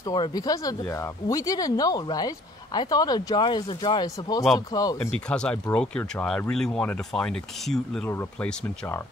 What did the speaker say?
Story because of we didn't know, right? I thought a jar is a jar. It's supposed to close. And because I broke your jar, I really wanted to find a cute little replacement jar.